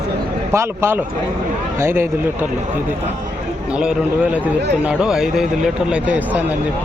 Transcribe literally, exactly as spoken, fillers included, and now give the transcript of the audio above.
పాలు పాలు ఐదు ఐదు లీటర్లు. ఇది నలభై రెండు వేలు అయితే చెప్తున్నాడు. ఐదు ఐదు లీటర్లు అయితే ఇస్తానని చెప్పి.